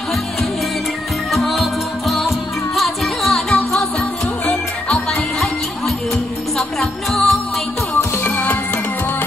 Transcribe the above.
คนอื่นบ่ถูกทงผ้าเช็ดหน้าน้องขอส่งคืนเอาไปให้หญิงคนอื่นสำหรับน้องไม่ต้องมาสน